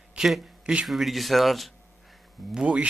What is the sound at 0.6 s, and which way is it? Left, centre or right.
Speech, centre.